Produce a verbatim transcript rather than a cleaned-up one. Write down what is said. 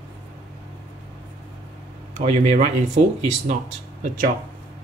Or you may write in full, is not a job.